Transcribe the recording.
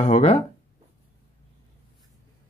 होगा?